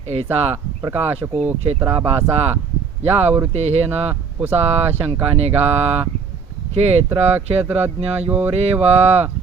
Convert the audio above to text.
ऐसा प्रकाशको क्षेत्राभासा या वृतेहेन पुसा शंका निघा. क्षेत्र क्षेत्रज्ञयोरेव.